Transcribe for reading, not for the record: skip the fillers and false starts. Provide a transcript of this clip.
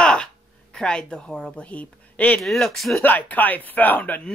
Cried the horrible heap. It looks like I've found another.